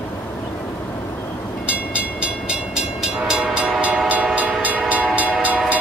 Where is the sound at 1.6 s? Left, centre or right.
Centre.